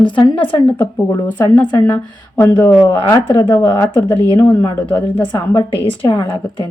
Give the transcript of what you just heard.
ಸಣ್ಣ ಸಣ್ಣ ತಪ್ಪುಗಳು, ಸಣ್ಣ ಸಣ್ಣ ಒಂದು ಆತುರದಲ್ಲಿ ಏನೋ ಒಂದು ಮಾಡೋದು, ಅದರಿಂದ ಸಾಂಬಾರು ಟೇಸ್ಟೇ ಹಾಳಾಗುತ್ತೆ.